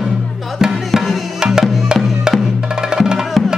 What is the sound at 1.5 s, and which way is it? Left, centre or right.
Music, centre.